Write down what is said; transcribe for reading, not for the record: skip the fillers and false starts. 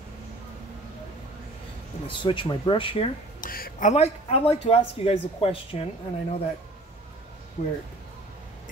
I'm gonna switch my brush here. I'd like to ask you guys a question, and I know that we're